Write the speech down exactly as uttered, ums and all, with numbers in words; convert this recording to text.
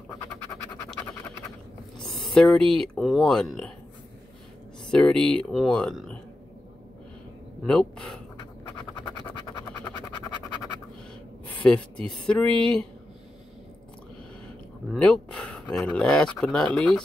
thirty-one. thirty-one. Nope. fifty-three. Nope. And last but not least,